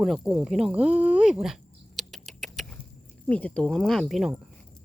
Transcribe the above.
พุ่นน่ะกุ้งพี่น้องเอ้ยพุ่นน่ะ มีแต่ตัวงามๆพี่น้อง